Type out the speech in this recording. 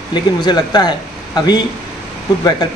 लेकिन मुझे लगता है अभी कुछ वैकल्पिक।